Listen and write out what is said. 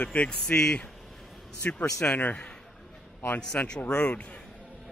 The Big C Supercenter on Central Road.